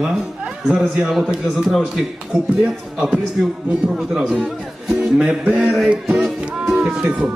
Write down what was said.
Зараз я отак для затравочки куплет, а приспів будемо пробувати разом. Ме берей. Тихо, тихо.